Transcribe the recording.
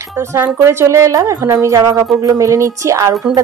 তো স্নান করে চলে এলাম, এখন আমি জামা কাপড়গুলো মেলে নিচ্ছি। আর উঠোনটা